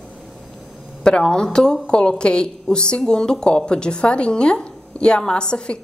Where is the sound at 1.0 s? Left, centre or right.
Centre.